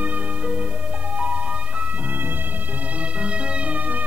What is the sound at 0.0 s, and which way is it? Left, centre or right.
Music, right.